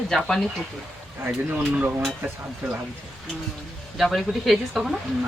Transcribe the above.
জাপানি পুঁটি। তাই জন্য অন্যরকম একটা স্বাদটা লাগছে। জাপানি পুঁটি খেয়েছিস কখনো? না।